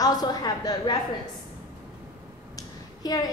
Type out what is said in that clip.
Also have the reference. Here.